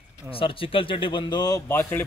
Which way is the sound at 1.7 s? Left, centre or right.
Left.